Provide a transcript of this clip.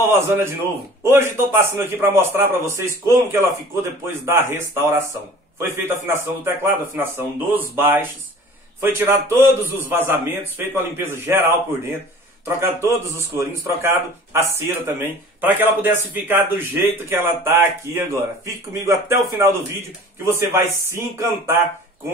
Vovozona de novo. Hoje estou passando aqui para mostrar para vocês como que ela ficou depois da restauração. Foi feita a afinação do teclado, a afinação dos baixos, foi tirado todos os vazamentos, feita uma limpeza geral por dentro, trocado todos os corinhos, trocado a cera também, para que ela pudesse ficar do jeito que ela tá aqui agora. Fique comigo até o final do vídeo que você vai se encantar com